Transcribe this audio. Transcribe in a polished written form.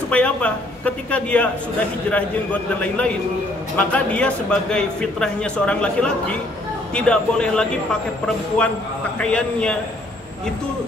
Supaya apa? Ketika dia sudah hijrah jenggot dan lain-lain, maka dia sebagai fitrahnya seorang laki-laki tidak boleh lagi pakai perempuan pakaiannya itu.